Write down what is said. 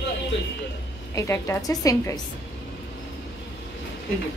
এটা একটা আছে, সেম প্রাইস।